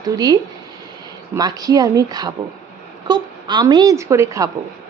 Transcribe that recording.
পাতুরি মাখিয়ে আমি খাবো, খুব আমেজ করে খাবো।